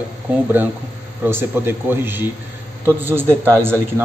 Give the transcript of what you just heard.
com o branco, para você poder corrigir todos os detalhes ali que não.